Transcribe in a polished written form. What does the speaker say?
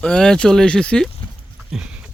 চলে এসেছি।